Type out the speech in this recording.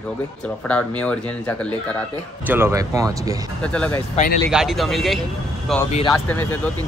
हो गई। चलो फटाफट मैं और जैन जाकर लेकर आते। चलो भाई पहुंच गए। तो चलो गाइस फाइनली गाड़ी तो मिल गई। तो अभी रास्ते में से 2-3।